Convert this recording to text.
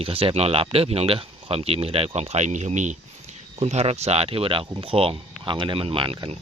ข้าวแซ่บนอนหลับเด้อพี่น้องเด้อ ความเจ็บมีได้ ความไข้มีเฮามี คุณพระรักษาเทวดาคุ้มครอง หาเงินได้มันหมานกัน